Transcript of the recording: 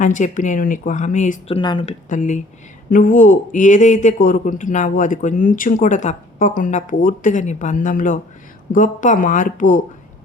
అని చెప్పి నేను నీకు హామీ ఇస్తున్నాను తల్లి. నువ్వు ఏదైతే కోరుకుంటున్నావో అది కొంచెం కూడా తప్పకుండా పూర్తిగా నీ బంధంలో గొప్ప మార్పు.